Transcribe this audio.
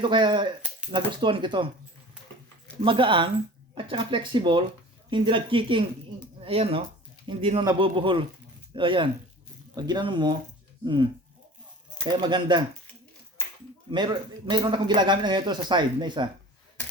Ito kaya nagustuhan ko ito. Magaan at saka flexible, hindi nagkiking. Ayan, no? Hindi no nabubuhol. Ayan. Pag ginano mo, Kaya maganda. Meron akong ginagamit na ganito sa side na isa.